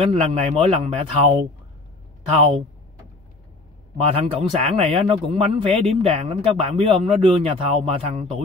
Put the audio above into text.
Lần này mỗi lần mẹ thầu mà thằng cộng sản này á, nó cũng mánh phé điếm đàn lắm các bạn biết không? Nó đưa nhà thầu mà thằng tụi.